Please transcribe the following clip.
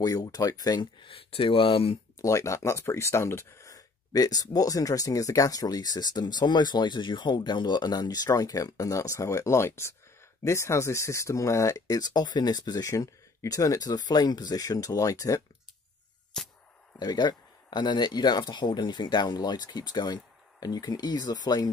wheel type thing to light that. That's pretty standard. What's interesting is the gas release system. So on most lighters you hold down the button and you strike it, and that's how it lights. This has this system where it's off in this position, you turn it to the flame position to light it. There we go. And then you don't have to hold anything down, the lighter keeps going. And you can ease the flame